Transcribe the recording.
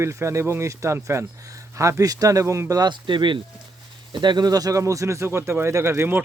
Fan এবং stand fan, half stand এবং plus table. এটা কিন্তু দর্শক আমরা উঁচু নিচু করতে পারি। এটা রিমোট।